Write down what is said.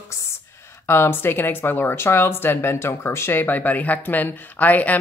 Steak and Eggs by Laura Childs, Dead Bent Don't Crochet by Betty Hechtman. I am